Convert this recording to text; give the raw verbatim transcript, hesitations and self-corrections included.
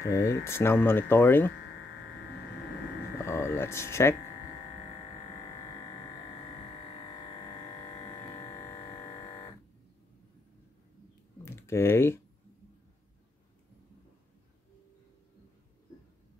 Okay, it's now monitoring. So let's check. Okay.